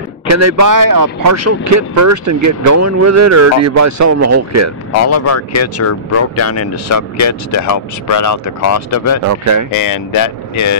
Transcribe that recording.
Can they buy a partial kit first and get going with it, or do you sell them the whole kit? All of our kits are broke down into subkits to help spread out the cost of it. Okay. And that